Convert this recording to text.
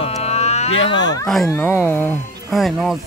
Viejo. Ay, no. Ay, no.